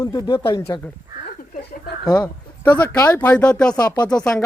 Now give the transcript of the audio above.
ते दे ताईंच्याकडे. हा, त्याचा काय फायदा त्या सापाचा सांगा.